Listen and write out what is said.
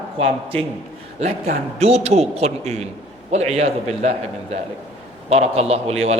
ความจริงและการดูถูกคนอื่นวัลอียาซุบิลลาฮิมินซาลิกบารักัลลอฮุลีวะ